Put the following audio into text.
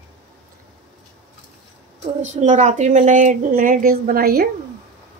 तो इस नवरात्रि में नए नए डिश बनाइए।